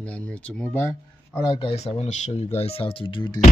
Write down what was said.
Automobile. Alright guys, I want to show you guys how to do this.